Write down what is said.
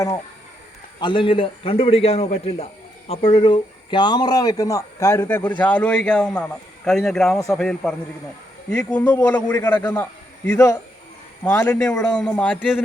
അല്ലെങ്കിൽ കണ്ടുപിടിക്കാനോ പറ്റില്ല. അപ്പോഴൊരു ക്യാമറ വെക്കുന്ന കാര്യത്തെക്കുറിച്ച് ആലോചിക്കാമെന്നാണ് കഴിഞ്ഞ ഗ്രാമസഭയിൽ പറഞ്ഞിരിക്കുന്നത്. ഈ കുന്നുപോലെ കൂടി കിടക്കുന്ന ഇത് മാലിന്യം ഇവിടെ നിന്ന് മാറ്റിയതിന്.